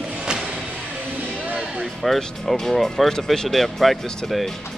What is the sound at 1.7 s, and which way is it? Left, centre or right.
Speech, centre.